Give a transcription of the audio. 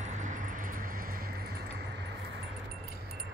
(no speech)